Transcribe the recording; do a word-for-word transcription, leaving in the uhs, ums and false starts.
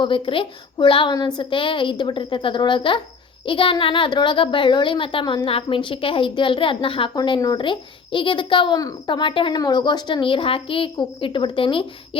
ರೀ. ಹುಳ ಒಂದೊಂದು ಸತಿ ಇದ್ದು ಬಿಟ್ಟಿರ್ತೈತೆ ಅದ್ರೊಳಗೆ. ಈಗ ನಾನು ಅದ್ರೊಳಗೆ ಬೆಳ್ಳುಳ್ಳಿ ಮತ್ತು ಒಂದು ನಾಲ್ಕು ಮೆಣ್ಸಿನ್ಕಾಯಿ ಇದ್ವಲ್ರಿ, ಅದನ್ನ ಹಾಕೊಂಡೇನು ನೋಡಿರಿ. ಈಗ ಇದಕ್ಕೆ ಒಂದು ಟೊಮಾಟೆ ಹಣ್ಣು ಮುಳುಗೋಷ್ಟು ನೀರು ಹಾಕಿ ಕುಕ್ ಇಟ್ಬಿಡ್ತೇನೆ.